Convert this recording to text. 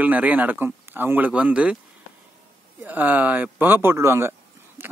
நிறைய நடக்கும். அவங்களுக்கு வந்து புகை போட்டுடுவாங்க.